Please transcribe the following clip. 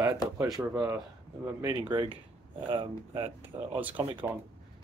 I had the pleasure of meeting Greg at Oz Comic Con.